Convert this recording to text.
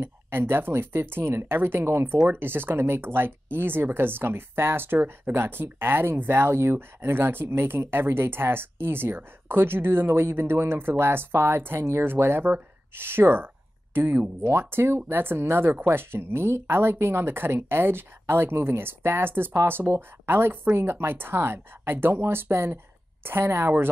And definitely 15 and everything going forward is just going to make life easier because it's going to be faster. They're going to keep adding value and they're going to keep making everyday tasks easier. Could you do them the way you've been doing them for the last 5, 10 years, whatever? Sure. Do you want to? That's another question. Me, I like being on the cutting edge. I like moving as fast as possible. I like freeing up my time. I don't want to spend 10 hours